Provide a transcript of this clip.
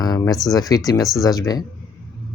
Message, ফিরতি message আসবে।